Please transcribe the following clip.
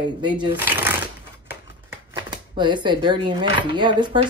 They just, look, it said dirty and messy. Yeah, this person.